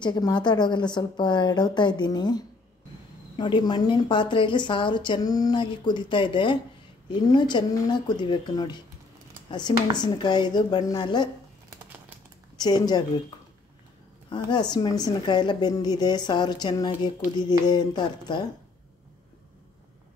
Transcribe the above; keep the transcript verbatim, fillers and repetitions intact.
ಈಚೆಗೆ ಮಾತಾಡುವಾಗೆಲ್ಲ ಸ್ವಲ್ಪ ಎಡವ್ತಾ ಇದ್ದೀನಿ. ನೋಡಿ, ಮಣ್ಣಿನ ಪಾತ್ರೆಯಲ್ಲಿ ಸಾರು ಚೆನ್ನಾಗಿ ಕುದೀತಾ ಇದೆ. ಇನ್ನೂ ಚೆನ್ನಾಗಿ ಕುದಿಬೇಕು ನೋಡಿ. ಹಸಿಮೆಣಸಿನಕಾಯಿದು ಬಣ್ಣ ಎಲ್ಲ ಚೇಂಜ್ ಆಗಬೇಕು. ಆಗ ಹಸಿಮೆಣಸಿನಕಾಯೆಲ್ಲ ಬೆಂದಿದೆ, ಸಾರು ಚೆನ್ನಾಗಿ ಕುದಿದಿದೆ ಅಂತ ಅರ್ಥ.